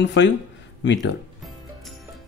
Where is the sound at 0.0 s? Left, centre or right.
Left.